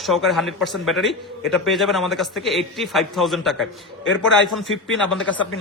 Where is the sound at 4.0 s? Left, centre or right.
Left.